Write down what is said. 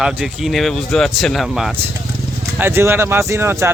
ভাবছে কি নেবে বুঝতে পারছে না মাছ। আর যে কোনো একটা মাছ নিয়ে নাও।